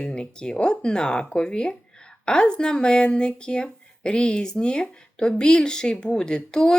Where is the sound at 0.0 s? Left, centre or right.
Centre.